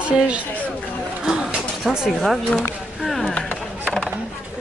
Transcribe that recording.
Siège. Oh, putain, c'est grave bien.